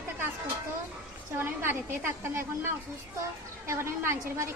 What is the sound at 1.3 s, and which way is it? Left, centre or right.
A woman's voice, right.